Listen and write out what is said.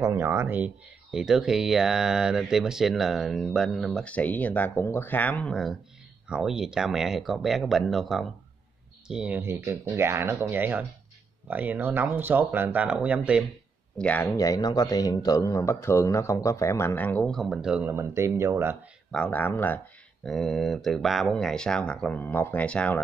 Con nhỏ thì trước khi tiêm vaccine là bên bác sĩ người ta cũng có khám, hỏi gì cha mẹ thì có bé có bệnh đâu không, chứ thì con gà nó cũng vậy thôi, bởi vì nó nóng sốt là người ta đâu có dám tiêm. Gà cũng vậy, nó có hiện tượng mà bất thường, nó không có khỏe mạnh, ăn uống không bình thường là mình tiêm vô là bảo đảm là từ 3-4 ngày sau hoặc là một ngày sau là.